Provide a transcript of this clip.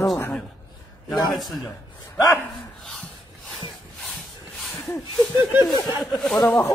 刺激了，太刺激了！来，我他妈。